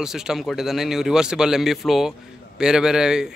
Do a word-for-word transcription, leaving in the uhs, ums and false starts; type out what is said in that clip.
System ಕೊಟ್ಟಿದ್ದಾನೆ. ನೀವು reversible M B flow ಬೇರೆ ಬೇರೆ.